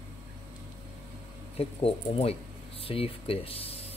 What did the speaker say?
結構重い3フックです。